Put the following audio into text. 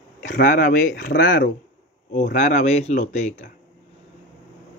Rara vez, raro o rara vez Loteka.